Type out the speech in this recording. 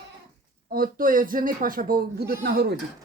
От той от жени, Паша, бо будуть на городі.